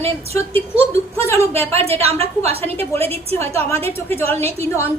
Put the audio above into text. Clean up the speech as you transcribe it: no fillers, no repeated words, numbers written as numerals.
মানে সত্যি খুব দুঃখজনক ব্যাপার, যেটা আমরা খুব আসানিতে বলে দিচ্ছি, হয়তো আমাদের চোখে জল নেই, কিন্তু।